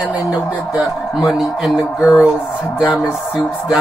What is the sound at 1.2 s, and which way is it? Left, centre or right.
Speech, centre.